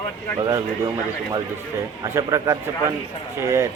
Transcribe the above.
बघा, व्हिडिओमध्ये तुम्हाला दिसतंय, अशा प्रकारचं पण शेळ्या आहेत.